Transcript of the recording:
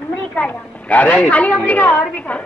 America जाऊंगा। अरे खाली अमेरिका और भी कहाँ?